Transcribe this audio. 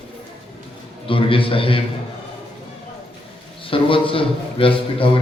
दोरगे साहेब, सर्वच व्यासपीठावर.